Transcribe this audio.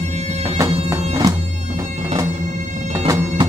(no speech)